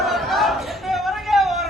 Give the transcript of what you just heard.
ಎಲ್ಲಿಯವರೆಗೆ?